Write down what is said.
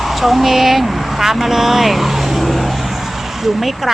ชงเองตามมาเลย อยู่ไม่ไกล